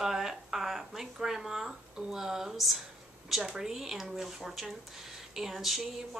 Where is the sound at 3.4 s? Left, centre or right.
Centre.